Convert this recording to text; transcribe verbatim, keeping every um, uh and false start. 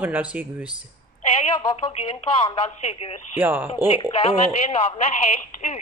Arendal sykehus? Jeg jobber på Gyn på Arendal sykehus som Ja, og- og- sykepleier, men det navnet er helt.